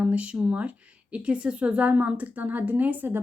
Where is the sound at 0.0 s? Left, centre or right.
Centre.